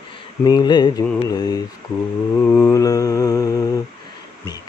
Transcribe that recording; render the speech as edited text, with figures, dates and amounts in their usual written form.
मिलजुल स्कूल।